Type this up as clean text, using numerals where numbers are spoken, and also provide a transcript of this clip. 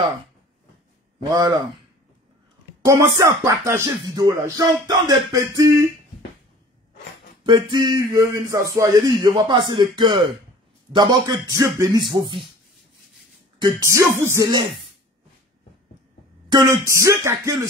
Voilà. Commencez à partager vidéo là. J'entends des petits, petits, je vais venir s'asseoir. Il dit, je ne vois pas assez de cœur. D'abord que Dieu bénisse vos vies. Que Dieu vous élève. Que le Dieu qui a créé le